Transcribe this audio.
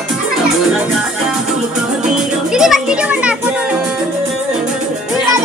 दीदी बस वीडियो बन रहा है, फोटो नहीं।